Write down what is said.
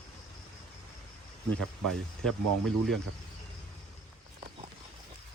นี่ครับใบแทบมองไม่รู้เรื่องครับ